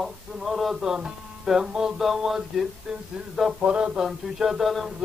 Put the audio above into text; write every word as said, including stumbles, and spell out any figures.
Kalksın aradan. Ben maldan vazgeçtim, siz de paradan, tüketelim.